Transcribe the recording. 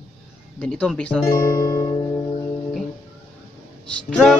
Then ito ang bass note. Okay. Strum.